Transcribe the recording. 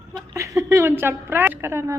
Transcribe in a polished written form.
ಒಂದು ಸರ್ಪ್ರೈಸ್.